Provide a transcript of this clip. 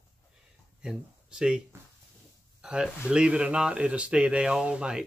And see, I believe it or not, it'll stay there all night.